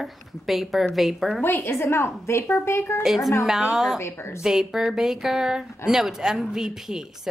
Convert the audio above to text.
Vapor, Vapor. Wait, is it Mount Vapor Bakers? It's or Mount Vapor Bakers? Vapor Baker. Oh. No, it's MVP. So.